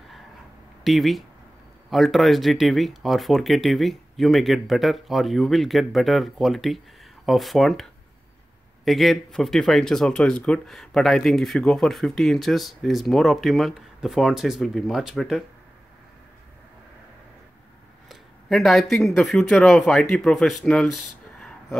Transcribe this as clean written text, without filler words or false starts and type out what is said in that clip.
TV, Ultra HD TV or 4K TV, you may get better, or you will get better quality of font. Again, 55 inches also is good, but I think if you go for 50 inches is more optimal. The font size will be much better. And I think the future of IT professionals